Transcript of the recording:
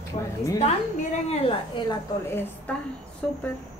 Aquí están, miren el atole, está súper.